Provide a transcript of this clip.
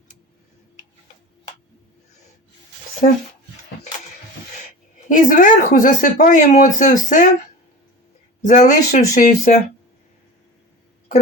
Все. І зверху засипаємо це все, залишившися.